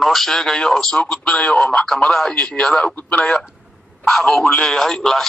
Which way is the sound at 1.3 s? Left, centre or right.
Left.